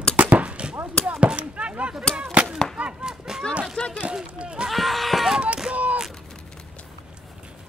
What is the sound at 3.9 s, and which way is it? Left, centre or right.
Speech, right.